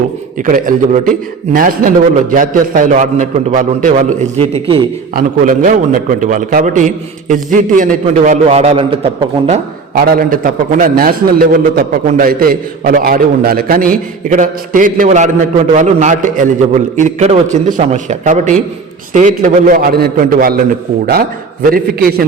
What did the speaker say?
ఇక్కడ eligibility. National లెవెల్లో, జాతీయ స్థాయిలో ఆడినటువంటి వాళ్ళు ఉంటే వాళ్ళు ఎస్జిటికి అనుకూలంగా ఉన్నటువంటి వాళ్ళు. కాబట్టి ఎస్జిటి అనేటువంటి వాళ్ళు ఆడాలంటే తప్పకుండా నేషనల్ లెవెల్లో తప్పకుండా అయితే వాళ్ళు ఆడి ఉండాలి. కానీ ఇక్కడ స్టేట్ లెవెల్ ఆడినటువంటి వాళ్ళు not eligible. ఇది ఇక్కడ వచ్చింది సమస్య. కాబట్టి స్టేట్ లెవెల్లో ఆడినటువంటి వాళ్ళని కూడా వెరిఫికేషన్.